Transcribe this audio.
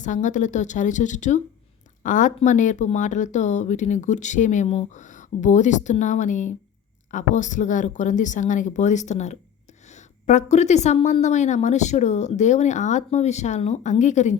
సంగతులతో సరిచూచుచు ఆత్మ నేర్పు మాటలతో వీటిని గూర్చి మేము బోధిస్తున్నామని అపోస్తులు గారు కొరింథీ సంఘానికి బోధిస్తున్నారు. ప్రకృతి సంబంధమైన మనుష్యుడు దేవుని ఆత్మ విషయాలను అంగీకరించాడు.